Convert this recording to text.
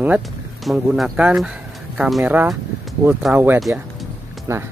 Banget menggunakan kamera ultrawide ya. Nah,